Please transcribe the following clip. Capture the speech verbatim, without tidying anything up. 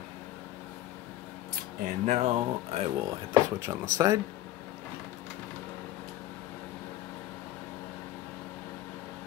And now I will hit the switch on the side.